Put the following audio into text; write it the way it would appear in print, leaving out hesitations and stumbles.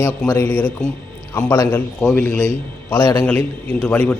கன்னியாகுமரியில் இருக்கும் அம்பலங்கள், கோவில்களில் பல இடங்களில் இன்று வழிபட்டு.